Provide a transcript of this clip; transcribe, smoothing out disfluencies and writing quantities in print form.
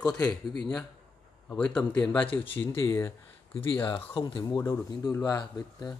Có thể quý vị nhé. Với tầm tiền 3,9 triệu thì quý vị không thể mua đâu được những đôi loa với.